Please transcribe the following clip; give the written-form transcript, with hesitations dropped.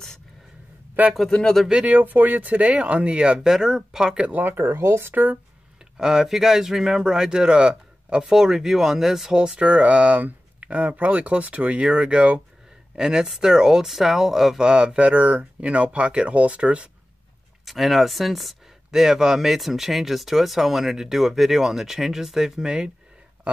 Back with another video for you today on the Vedder Pocket Locker Holster. If you guys remember, I did a full review on this holster probably close to a year ago, and it's their old style of Vedder, you know, pocket holsters. And since they have made some changes to it, so I wanted to do a video on the changes they've made.